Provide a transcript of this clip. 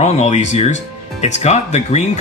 Wrong all these years. It's got the green.